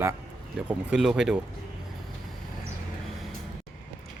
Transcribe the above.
ละเดี๋ยวผมขึ้นรูปให้ดู